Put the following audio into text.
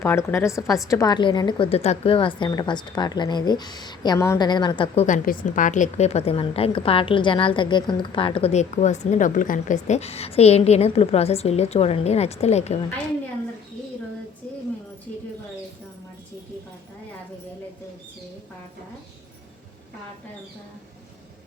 పాడుకున్నారు. So first పాటలు ఏంటంటే కొద్దిగా తక్కువే వస్తాయి అనమాట. ఫస్ట్ పాటలు అనేది అమౌంట్ అనేది మనకు తక్కువ కనిపిస్తుంది, పాటలు ఎక్కువైపోతాయి అనమాట. ఇంకా పాటలు జనాలు తగ్గే కొందుకు పాట కొద్దిగా ఎక్కువ వస్తుంది, డబ్బులు కనిపిస్తాయి. సో ఏంటి అనేది full process video చూడండి, నచ్చితే లైక్ ఇవ్వండి. హాయ్ అండి అందరికీ. ఈరోజు వచ్చి మేము చీటీ పాడేసాం అనమాట. చీటీ పాట 50,000 అయితే వచ్చాయి. పాట ఎంత?